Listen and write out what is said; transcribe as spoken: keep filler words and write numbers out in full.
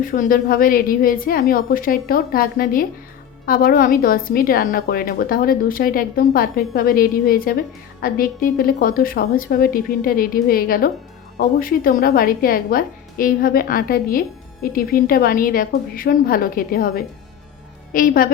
সুন্দরভাবে রেডি হয়েছে। আমি অপর সাইডটাও ঢাকনা দিয়ে আবারও আমি দশ মিনিট রান্না করে নেব, তাহলে দু সাইড একদম পারফেক্টভাবে রেডি হয়ে যাবে। আর দেখতেই পেলে কত সহজভাবে টিফিনটা রেডি হয়ে গেল। অবশ্যই তোমরা বাড়িতে একবার এইভাবে আটা দিয়ে এই টিফিনটা বানিয়ে দেখো, ভীষণ ভালো খেতে হবে। এইভাবে।